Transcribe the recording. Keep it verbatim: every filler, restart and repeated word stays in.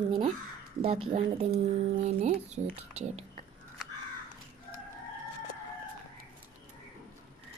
ഇങ്ങനെ ഇതാക്കി കണ്ടത് ഇങ്ങനെ ചുരുട്ടിയെടുക്കുക.